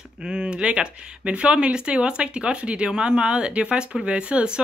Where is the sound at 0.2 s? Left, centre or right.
Centre.